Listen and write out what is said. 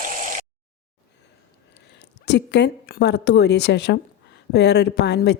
Chicken വറുത്ത് കോരിയ ശേഷം വേറൊരു പാൻ വെച്ച്.